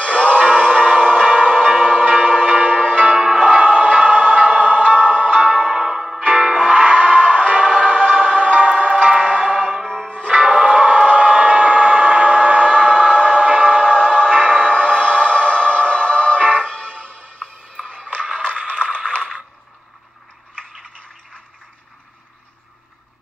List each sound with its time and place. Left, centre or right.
0.0 s music: left
0.3 s music: right
5.4 s music: centre
6.2 s music: right
6.7 s music: right
9.8 s music: centre
10.3 s a sound: right
14.3 s music: right
15.0 s music: left
18.6 s a sound: right